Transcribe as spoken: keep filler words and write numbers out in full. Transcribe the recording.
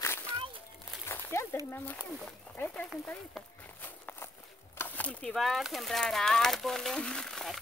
Siéntese, mi amor, siéntese. Ahí está sentadita. Cultivar, sembrar árboles.